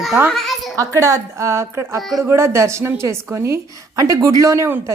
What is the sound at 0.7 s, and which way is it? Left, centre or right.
A woman's voice, right.